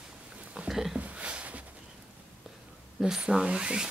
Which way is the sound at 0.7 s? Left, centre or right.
Centre.